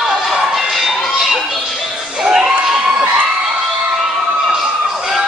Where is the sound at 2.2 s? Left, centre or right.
Centre.